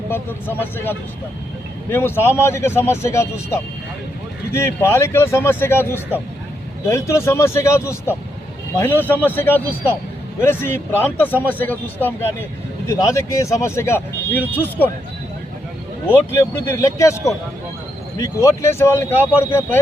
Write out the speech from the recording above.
భద్రత సమస్యగా చూస్తాం, మేము సామాజిక సమస్యగా చూస్తాం, ఇది బాలికల సమస్యగా చూస్తాం, దళితుల సమస్యగా చూస్తాం, మహిళల సమస్యగా చూస్తాం, వెరసి ఈ ప్రాంత సమస్యగా చూస్తాం. కానీ ఇది రాజకీయ సమస్యగా మీరు చూసుకోండి. ఓట్లు ఎప్పుడు మీరు లెక్కేసుకోండి. మీకు ఓట్లు వేసే వాళ్ళని కాపాడుకునే ప్రయత్నం.